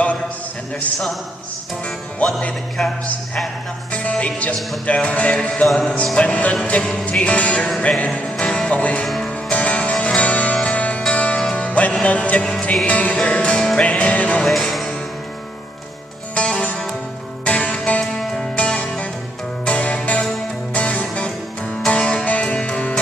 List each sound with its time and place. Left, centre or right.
2.8 s music: centre
3.9 s music: left
9.0 s music: centre
9.3 s music: left
14.4 s music: centre
16.3 s music: centre